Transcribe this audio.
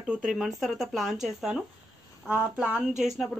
2-3 months తర్వాత plan చేస్తాను. ఆ ప్లాన్ చేసినప్పుడు.